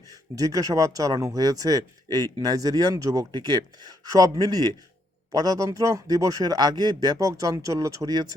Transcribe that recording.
জিজ্ঞাসাবাদ চালানো হয়েছে এই নাইজেরিয়ান যুবকটিকে। সব মিলিয়ে প্রজাতন্ত্র দিবসের আগে ব্যাপক চাঞ্চল্য ছড়িয়েছে।